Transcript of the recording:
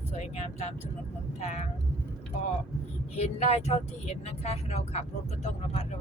สวยงามตามถนนหนทาง ก็เห็นได้เท่าที่เห็นนะคะ เราขับรถก็ต้องระมัดระ